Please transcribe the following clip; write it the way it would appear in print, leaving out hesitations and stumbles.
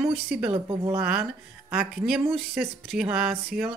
Němuž jsi byl povolán a k němuž ses přihlásil.